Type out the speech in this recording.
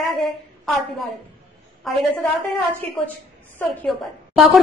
है आरपी भारत। आइए नजर डालते हैं आज की कुछ सुर्खियों पर। पाकुड़।